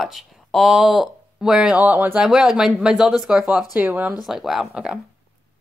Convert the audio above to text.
All wearing all at once. I wear like my Zelda scarf off too, and I'm just like, wow, okay.